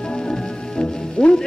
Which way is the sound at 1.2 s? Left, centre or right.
Left.